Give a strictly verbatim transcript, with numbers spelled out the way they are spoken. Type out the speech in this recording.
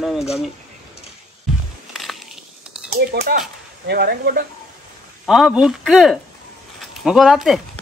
මේ ගමේ. ඒ කොටා මේ වරෙන් පොඩ්ඩක්. ආ බුක්ක. මොකෝ තාත්තේ?